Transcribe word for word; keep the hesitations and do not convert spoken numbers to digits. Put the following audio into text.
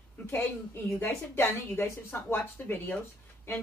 Okay, and you guys have done it. You guys have watched the videos. And